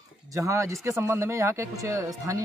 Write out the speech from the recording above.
जहां जिसके संबंध में यहाँ के कुछ स्थानीय।